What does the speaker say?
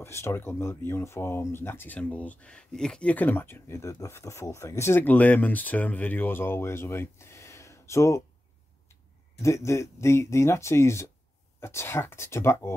Historical military uniforms, Nazi symbols. You can imagine the full thing. This is like layman's term videos always with me. So the Nazis attacked tobacco.